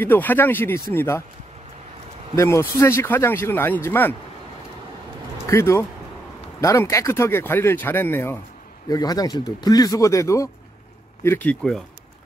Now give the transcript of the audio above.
여기도 화장실이 있습니다. 근데 뭐 수세식 화장실은 아니지만 그래도 나름 깨끗하게 관리를 잘했네요. 여기 화장실도 분리수거대도 이렇게 있고요.